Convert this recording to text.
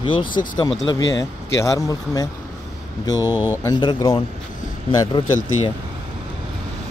Euro 6 का मतलब ये है कि हर मुल्क में जो अंडरग्राउंड मेट्रो चलती है।